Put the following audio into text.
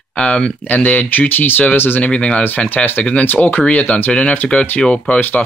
And their duty services and everything like that is fantastic. And it's all courier done, so you don't have to go to your post